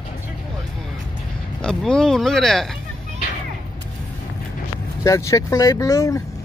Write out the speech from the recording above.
A balloon, look at that. Is that a Chick-fil-A balloon?